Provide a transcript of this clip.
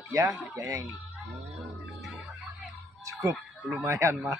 Hadiahnya ini. Cukup lumayan mahal.